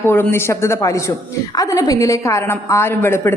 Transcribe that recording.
പ്പോഴും നിശബ്ദത പാലിച്ചു. അതിന് പിന്നിലെ കാരണം ആരും വെളിപ്പെടുത്തിയില്ല.